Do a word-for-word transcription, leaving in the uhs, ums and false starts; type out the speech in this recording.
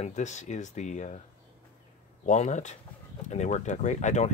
And this is the uh, walnut, and they worked out great. I don't